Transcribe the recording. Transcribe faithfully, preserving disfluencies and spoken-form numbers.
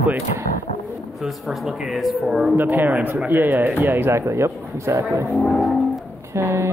Quick. So this first look is for the parents. My, my yeah, yeah, yeah, exactly. Yep, exactly. Okay.